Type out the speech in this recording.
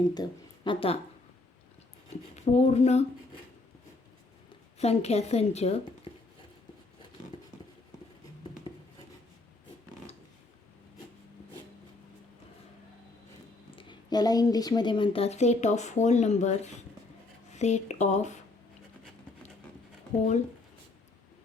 आता पूर्ण संख्या संच याला इंग्लिशमध्ये म्हणतात set of whole numbers, set of whole.